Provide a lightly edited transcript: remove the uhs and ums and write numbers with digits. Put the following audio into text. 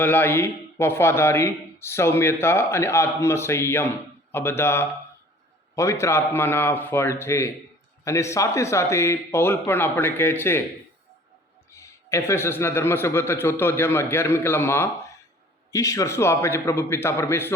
ભલાઈ, વફાદારી, સૌમ્યતા અને આત્મસંયમ, આ બધા પવિત્ર આત્માના ફળ છે. અને સાથે સાથે પૌલ પણ આપણે કહે છે, એફેસસના ધર્મસભા ચોથો અધ્યાયમાં 11મી કલમમાં, ઈશ્વર શું આપે છે? પ્રભુ પિતા પરમેશ્વર.